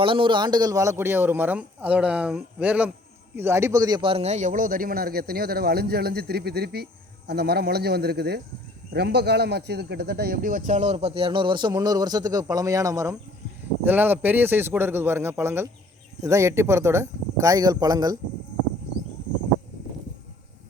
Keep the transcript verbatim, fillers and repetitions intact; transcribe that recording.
பல நூறு ஆண்டுகள் வாழக்கூடிய ஒரு மரம். அதோட வேர்லாம் இது அடிப்பகுதியை பாருங்கள், எவ்வளோ தடிமனாக இருக்குது. எத்தனையோ தடவை அழிஞ்சு அழிஞ்சு திருப்பி திருப்பி அந்த மரம் முளைஞ்சு வந்திருக்குது. ரொம்ப காலம் ஆச்சு. இது கிட்டத்தட்ட எப்படி வச்சாலும் ஒரு பத்து இரநூறு வருஷம் முந்நூறு வருஷத்துக்கு பழமையான மரம். இதெல்லாம் பெரிய சைஸ் கூட இருக்குது பாருங்கள் பழங்கள். இதுதான் எட்டிப்பழத்தோட காய்கள், பழங்கள்.